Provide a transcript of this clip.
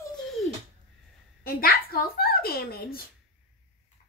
And that's called fall damage.